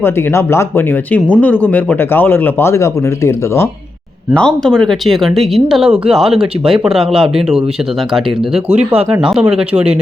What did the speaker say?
பார்த்தீங்கன்னா பிளாக் பண்ணி வச்சு 300க்கும் மேற்பட்ட காவலர்களை பாதுகாப்பு நிறுத்தி இருந்ததும் நாம் தமிழர் கட்சியை கண்டு இந்த அளவுக்கு ஆளுங்கட்சி பயப்படுறாங்களா அப்படின்ற ஒரு விஷயத்தை தான் காட்டியிருந்தது. குறிப்பாக நாம் தமிழர் கட்சியுடைய